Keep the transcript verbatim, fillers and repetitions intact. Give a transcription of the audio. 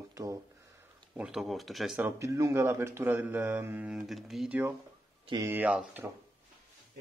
Molto, molto corto, cioè è stata più lunga l'apertura del, del video che altro.